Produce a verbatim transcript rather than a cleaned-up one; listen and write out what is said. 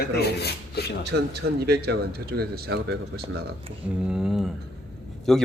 그리고 끝이 났어. 천, 천이백 장은 저쪽에서 작업해가 벌써 나갔고. 음. 여기.